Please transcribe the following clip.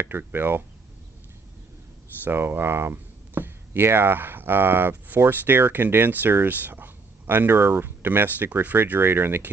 Electric bill. So yeah, forced air condensers under a domestic refrigerator in the